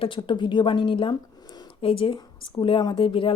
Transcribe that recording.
একটা ছোট্ট ভিডিও বানিয়ে নিলাম। এই যে স্কুলে আমাদের বিড়াল।